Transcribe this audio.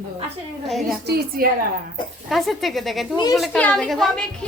মিষ্টি চেহারা। কাছের থেকে দেখে তুমি বলে কালো দেখা যায়।